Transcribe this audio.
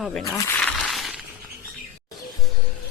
হবে না।